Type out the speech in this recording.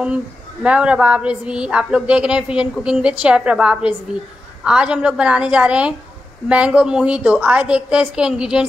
मैं हूँ रबाब रिजवी, आप लोग देख रहे हैं fusion cooking with chef Rabab Rizvi. आज हम लोग बनाने जा रहे हैं मैंगो मोहितो। आए देखते हैं इसके इंग्रेडिएंट्स।